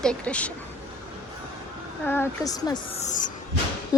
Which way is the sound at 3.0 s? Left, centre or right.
Left.